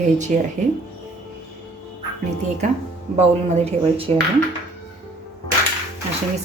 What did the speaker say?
घ्यायची आहे आणि ती एका बाउलमध्ये ठेवायची आहे. असे मी.